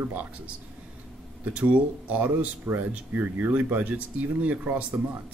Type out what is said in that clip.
Boxes. The tool auto-spreads your yearly budgets evenly across the months.